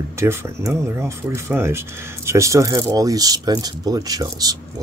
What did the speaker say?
Different. No, they're all 45s. So I still have all these spent bullet shells.